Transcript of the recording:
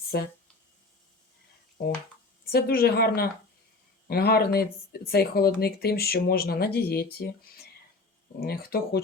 Все. О, це дуже гарний цей холодник тим, що можна на дієті. Хто хоче.